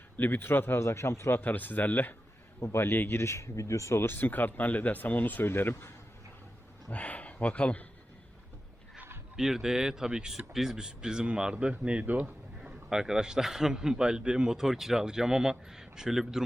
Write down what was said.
Böyle bir tur atarız, akşam tur atarız sizlerle. Bu Bali'ye giriş videosu olur. Sim kartını halledersem onu söylerim. Bakalım. Bir de tabii ki sürpriz bir sürprizim vardı. Neydi o? Arkadaşlar, Bali'de motor kiralayacağım ama şöyle bir durum.